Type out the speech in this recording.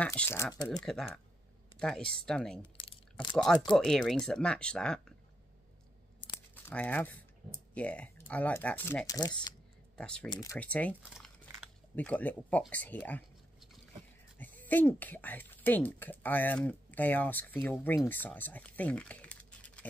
Match that, but look at that. That is stunning. I've got earrings that match that. I have. Yeah, I like that necklace. That's really pretty. We've got a little box here. I think they ask for your ring size. I think.